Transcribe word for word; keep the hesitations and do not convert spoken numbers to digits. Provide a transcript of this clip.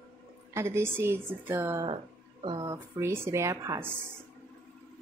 And this is the uh, free spare parts.